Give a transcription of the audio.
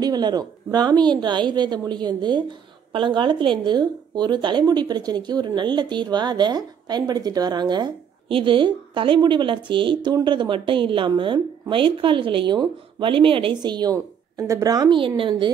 வளரும். பிராமி என்ற ஆயுர்வேத மூலிகை வந்து பழங்காலத்துலேருந்து ஒரு தலைமுடி பிரச்சனைக்கு ஒரு நல்ல தீர்வாக அதை பயன்படுத்திட்டு வராங்க. இது தலைமுடி வளர்ச்சியை தூண்டுறது மட்டும் இல்லாமல் மயிர்கால்களையும் வலிமையடை செய்யும். அந்த பிராமி எண்ணெய் வந்து